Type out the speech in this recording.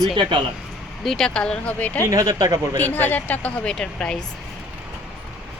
দুইটা কালার। দুইটা কালার হবে এটা। 3000 টাকা পড়বে। 3000 টাকা হবে এটার প্রাইস।